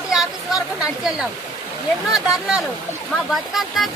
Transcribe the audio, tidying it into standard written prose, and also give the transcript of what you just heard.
Office వరకు నడిచెళ్ళాం. ఎన్నో ధర్నాలు, మా బతుకంతా.